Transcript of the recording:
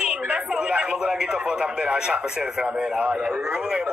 I'm gonna get up out of bed and shot myself in bed.